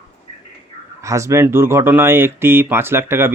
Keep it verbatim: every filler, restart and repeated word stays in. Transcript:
Husband দুর্ঘটনায় একটি পাঁচ লাখ টাকা।